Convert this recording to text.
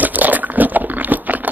(no speech)